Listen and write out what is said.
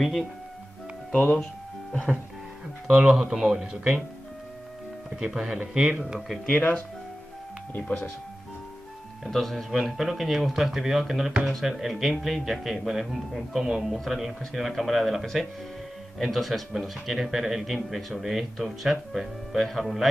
Todos los automóviles, ¿ok? Aquí puedes elegir lo que quieras y pues eso. Entonces, bueno, espero que les haya gustado este video, que no le puedo hacer el gameplay, ya que, bueno, es un poco incómodo mostrarle lo que sería la cámara de la PC. Entonces, bueno, si quieres ver el gameplay sobre estos chats, pues puedes dejar un like.